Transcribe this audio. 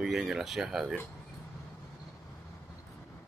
Bien, gracias a Dios.